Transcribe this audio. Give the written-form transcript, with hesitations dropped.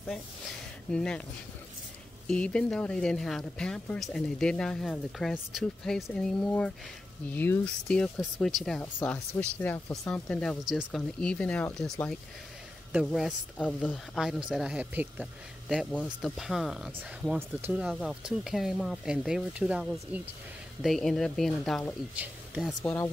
Now, even though they didn't have the Pampers and they did not have the Crest toothpaste anymore, you still could switch it out. So I switched it out for something that was just going to even out, just like the rest of the items that I had picked up. That was the Pond's. Once the $2 off 2 came off and they were $2 each, they ended up being $1 each. That's what I